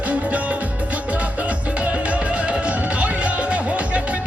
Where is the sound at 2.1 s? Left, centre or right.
Right.